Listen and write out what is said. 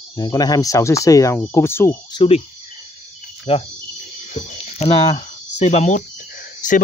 Đấy, con này 26cc dòng Komatsu siêu đỉnh. Rồi. Con là C31.